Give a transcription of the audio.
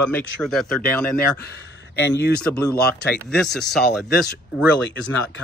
But make sure that they're down in there and use the blue Loctite. This is solid. This really is not